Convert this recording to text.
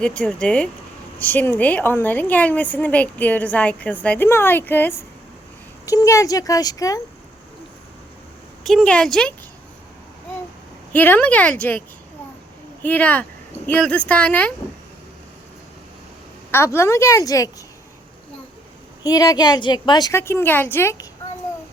Götürdük. Şimdi onların gelmesini bekliyoruz Aykız'la. Değil mi Aykız? Kim gelecek aşkım? Kim gelecek? Hira mı gelecek? Hira. Yıldız tanem? Abla mı gelecek? Hira gelecek. Başka kim gelecek? Anne.